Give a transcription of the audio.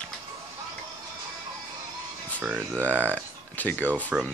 For that to go from